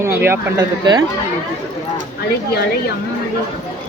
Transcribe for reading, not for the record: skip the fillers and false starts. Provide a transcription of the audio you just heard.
Wear பண்ணுறதுக்கு. அழகி அழகி அம்மா மாதிரி.